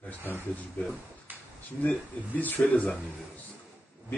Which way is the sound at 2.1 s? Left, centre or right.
Left.